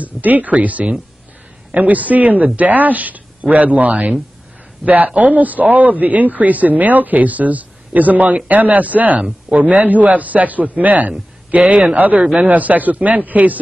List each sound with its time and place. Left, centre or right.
0.0 s a man's voice: right